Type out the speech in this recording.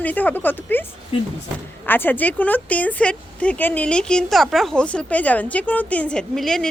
নিতে হবে কত পিস? 3 পিস। আচ্ছা, যে কোনো 3 সেট থেকে নিলেই কিন্তু আপনারা হোলসেল পেয়ে যাবেন। যে কোনো 3 সেট মিলিয়ে।